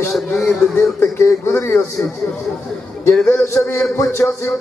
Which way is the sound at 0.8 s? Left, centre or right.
Left.